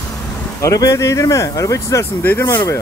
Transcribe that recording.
Arabaya değdirme. Arabayı çizersin. Değdirme arabaya.